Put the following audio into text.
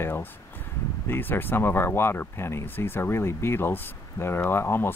These are some of our water pennies. These are really beetles that are almost